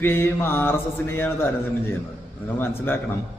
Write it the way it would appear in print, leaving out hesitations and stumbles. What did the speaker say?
ഐയും RSSനെയാണ് താരതമ്യം ചെയ്യുന്നത്. നിങ്ങൾ മനസ്സിലാക്കണം.